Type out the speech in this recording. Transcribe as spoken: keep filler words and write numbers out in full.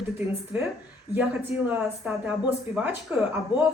В дитинстві я хотіла стати або співачкою, або